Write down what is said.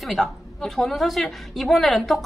있습니다. 저는 사실 이번에 렌터카